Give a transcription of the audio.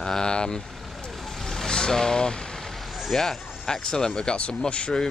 So yeah, excellent. We've got some mushrooms.